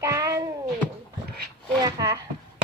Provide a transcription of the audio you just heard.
กัน นี่นะคะ